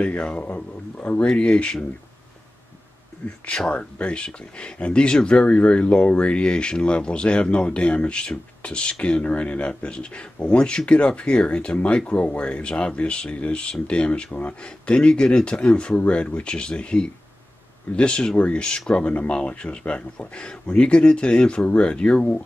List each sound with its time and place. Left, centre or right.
0.2 s speech: left
3.4 s speech: centre